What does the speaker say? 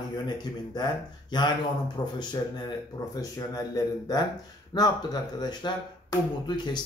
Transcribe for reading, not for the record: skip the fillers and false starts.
Yönetiminden, yani onun profesyonellerinden ne yaptık arkadaşlar? Umudu kestik.